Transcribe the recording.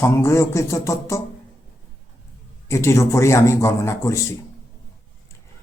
সংগ্রহকৃত তথ্য, এটির উপরেই আমি গণনা করেছি।